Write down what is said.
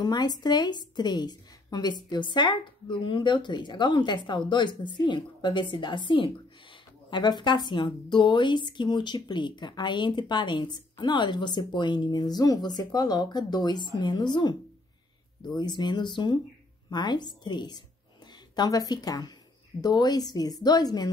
Mais 3, 3. Vamos ver se deu certo? Do 1 deu 3. Agora, vamos testar o 2 para 5, para ver se dá 5. Aí, vai ficar assim, ó, 2 que multiplica. Aí, entre parênteses, na hora de você pôr n menos 1, você coloca 2 menos 1. 2 menos 1 mais 3. Então, vai ficar 2 vezes 2 menos